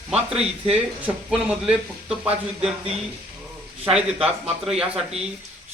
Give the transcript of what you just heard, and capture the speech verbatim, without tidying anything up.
मात्र इथे छप्पन मधले फक्त पाच विद्यार्थी शाळेत येतात. मात्र यासाठी.